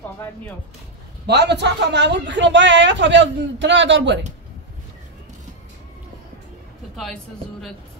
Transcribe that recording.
فقط نیو. با هم چند تا مأمور بکنم، با آیا تا بیا تنه دار بره. تو تایس زورت.